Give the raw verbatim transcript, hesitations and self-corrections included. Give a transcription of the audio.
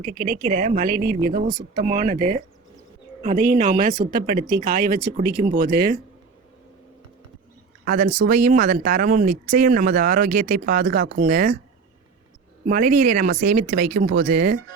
நமக்கு கிடைக்கிற மழைநீர் மிகவும் சுத்தமானது. அதையும் நாம் சுத்தப்படுத்தி காய வச்சு குடிக்கும்போது அதன் சுவையும் அதன் தரமும் நிச்சயம் நமது ஆரோக்கியத்தை பாதுகாக்குங்க. மழைநீரை நம்ம சேமித்து வைக்கும்போது.